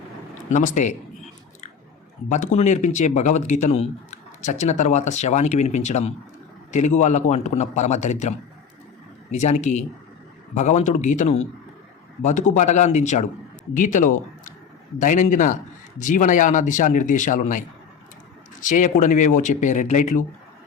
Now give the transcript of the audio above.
నమస్తే. బతుకును నేర్పించే భగవద్గీతను చచ్చిన తర్వాత శవానికి వినిపించడం తెలుగు వాళ్లకు అంటుకున్న పరమ దరిద్రం. నిజానికి భగవంతుడు గీతను బతుకుబాటగా అందించాడు. గీతలో దైనందిన జీవనయాన దిశానిర్దేశాలున్నాయి. చేయకూడనివేవో చెప్పే రెడ్ లైట్లు.